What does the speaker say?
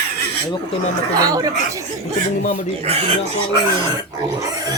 Ay, ko kay mama tubong. Ang tubong ni mama di na ako.